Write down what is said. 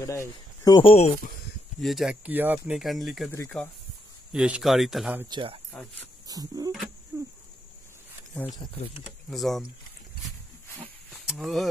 ओह, ये चेक किया आपने कैंडली का तरीका। ये शिकारी तलहा बच्चा है। चेक करो जी निज़ाम।